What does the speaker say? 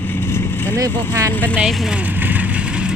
ก็เลยบ่ผ่านบันไดพี่น้อง